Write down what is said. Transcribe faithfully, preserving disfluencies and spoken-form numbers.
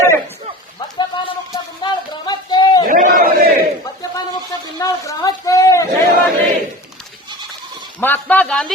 ಮದ್ಯಪಾನ ಮುಕ್ತ ಬಿನ್ನಾಳ್ ಗ್ರಾಮಕ್ಕೆ, ಮದ್ಯಪಾನ ಮುಕ್ತ ಬಿನ್ನಾಳ್ ಗ್ರಾಮಕ್ಕೆ. ಮಹಾತ್ಮ ಗಾಂಧಿ.